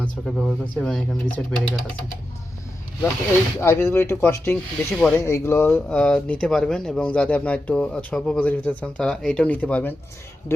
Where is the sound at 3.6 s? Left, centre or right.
Left.